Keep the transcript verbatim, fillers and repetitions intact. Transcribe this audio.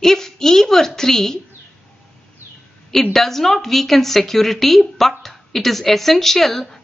If E were three, it does not weaken security, but it is essential.